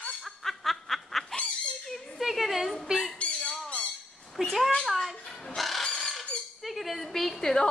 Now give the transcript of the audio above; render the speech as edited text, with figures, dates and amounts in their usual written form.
He keeps sticking his beak through the hole. Put your hat on. He keeps sticking his beak through the hole.